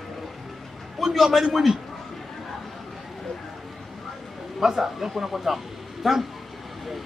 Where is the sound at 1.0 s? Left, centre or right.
Centre.